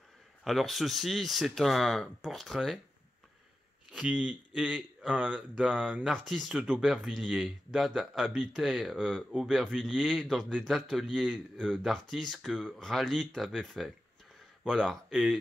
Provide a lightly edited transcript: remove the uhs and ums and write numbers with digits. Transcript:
Alors ceci, c'est un portrait qui est d'un artiste d'Aubervilliers. Dad habitait Aubervilliers dans des ateliers d'artistes que Ralit avait fait. Voilà. Et